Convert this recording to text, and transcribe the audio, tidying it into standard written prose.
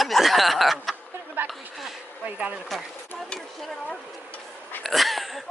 Put it in the back of your truck while you got in the car. Have your shit at Arby's.